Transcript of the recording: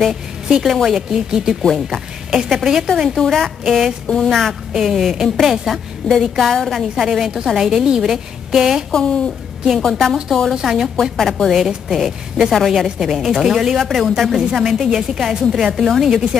Cicla en Guayaquil, Quito y Cuenca. Este Proyecto Aventura es una empresa dedicada a organizar eventos al aire libre, que es con quien contamos todos los años pues para poder desarrollar este evento. Es que yo le iba a preguntar precisamente, Jessica, es un triatlón y yo quisiera